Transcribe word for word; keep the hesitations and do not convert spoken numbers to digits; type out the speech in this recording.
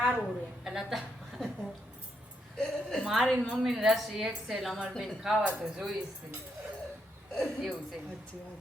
સારું રે. એટલે તા- મારી ને મમ્મીની રાશિ એક છે, એટલે અમારી બેન ખાવા તો જોઈશ છે, એવું છે. સાચી વાત.